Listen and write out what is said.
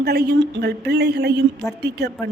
உங்களையும் உங்கள் பிள்ளைகளையும் வர்த்திக்க.